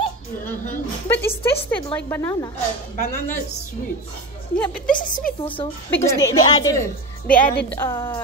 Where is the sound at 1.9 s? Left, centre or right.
Centre.